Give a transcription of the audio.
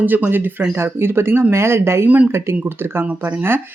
கொஞ்சம் கொஞ்சம் டிஃப்ரெண்ட்டாக இருக்கும். இது பார்த்திங்கன்னா மேலே டைமண்ட் கட்டிங் கொடுத்துருக்காங்க பாருங்கள்.